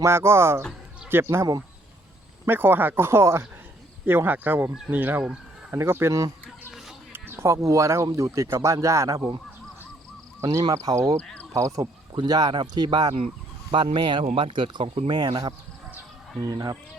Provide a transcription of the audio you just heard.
มาก็เจ็บนะครับผม ไม่คอหักก็ เอวหักครับผมนี่นะครับผม อันนี้ก็เป็น คอกวัวนะครับผมอยู่ติดกับบ้านย่านะครับผม วันนี้มาเผาศพคุณย่านะครับ ที่บ้านแม่นะครับผมบ้านเกิดของคุณแม่นะครับ นี่นะครับ